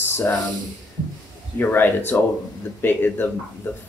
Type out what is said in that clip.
You're right. It's all the.